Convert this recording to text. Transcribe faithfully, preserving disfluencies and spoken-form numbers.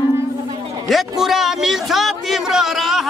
एक कुरा मिल्छ तिम्रो र।